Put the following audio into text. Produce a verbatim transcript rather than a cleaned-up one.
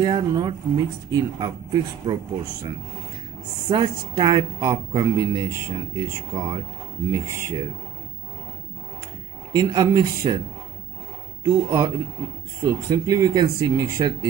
They are not mixed in a fixed proportion. Such type of combination is called mixture. In a mixture, two or so simply we can see mixture.